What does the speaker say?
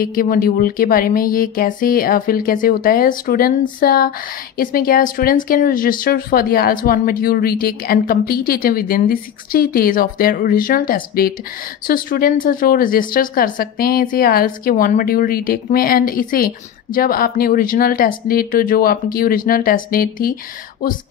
के मॉड्यूल के बारे में, ये कैसे फिल कैसे होता है। स्टूडेंट्स इसमें क्या, students can register for the IELTS 1 module retake and complete it within the 60 days of their original test date. So students जो रजिस्टर कर सकते हैं इसे आइल्स के 1 मॉड्यूल रीटेक में, एंड इसे जब आपने original test date, जो आपकी original test date थी उस।